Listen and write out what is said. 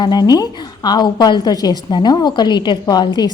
అని ఆవు పాలతో చేస్తున్నాను. 1 లీటర్ పాలు.